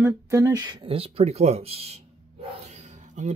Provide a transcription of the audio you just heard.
Finish is pretty close. I'm going